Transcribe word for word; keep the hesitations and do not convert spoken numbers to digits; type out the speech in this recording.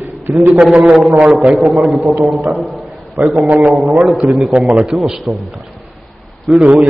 క్రింది కొమ్మల్లో ఉన్నవాళ్ళు పై కొమ్మలకి పోతూ ఉంటారు, పై కొమ్మల్లో ఉన్నవాళ్ళు క్రింది కొమ్మలకి వస్తూ ఉంటారు. వీడు.